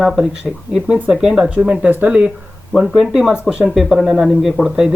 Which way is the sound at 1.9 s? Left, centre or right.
Right.